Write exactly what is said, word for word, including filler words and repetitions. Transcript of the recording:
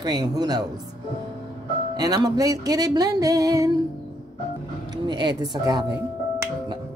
Cream, who knows? And I'm gonna get it blending. Let me add this agave.